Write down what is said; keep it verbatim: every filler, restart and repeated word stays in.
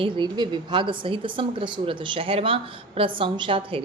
Railway વિભાગ સહિત સમગ્ર સુરત શહેરમાં પ્રશંસા થઈ.